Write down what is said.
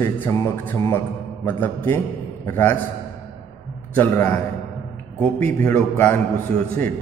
छमक छमक, मतलब कि रास चल रहा है। गोपी भेड़ो कान घुस्यो छे।